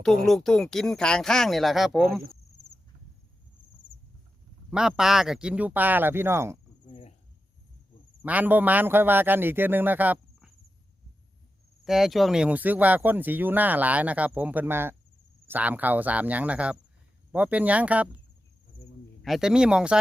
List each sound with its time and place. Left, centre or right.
0.3 s speech: centre
4.7 s speech: centre
6.8 s cricket: left
8.2 s speech: centre
11.9 s speech: centre
19.2 s speech: centre